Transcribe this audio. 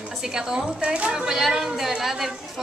Así que a todos ustedes que me apoyaron, de verdad, del